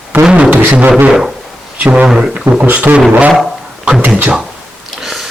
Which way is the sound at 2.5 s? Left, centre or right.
Right.